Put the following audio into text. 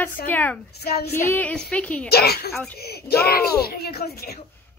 Scam. Scam. He is faking it. Get out. Ouch. Get out of here. You're going to jail.